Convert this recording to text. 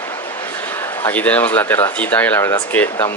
Aquí tenemos la terracita, que la verdad es que da